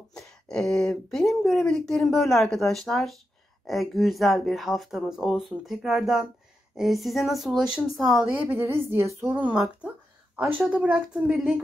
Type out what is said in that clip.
Benim görebildiklerim böyle arkadaşlar. Güzel bir haftamız olsun tekrardan. Size nasıl ulaşım sağlayabiliriz diye sorulmakta. Aşağıda bıraktığım bir link.